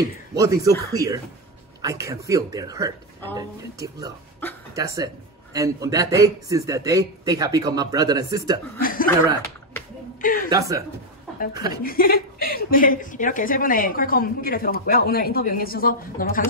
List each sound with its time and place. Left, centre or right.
0.3 s a man's voice: centre
8.8 s a sound: left
10.2 s speech: left
10.5 s a man's voice: centre
11.8 s a woman's voice: left